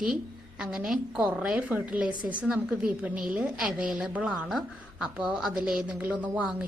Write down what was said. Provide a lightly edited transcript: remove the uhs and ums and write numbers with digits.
അങ്ങനെ കുറേ ഫെർട്ടിലൈസേഴ്സ് നമുക്ക് വിപണിയിൽ അവൈലബിൾ ആണ്. അപ്പോൾ അതിലേതെങ്കിലും ഒന്ന് വാങ്ങിച്ച്.